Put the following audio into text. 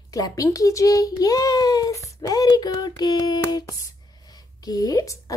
Clapping कीजिए। Yes, very good kids. Kids,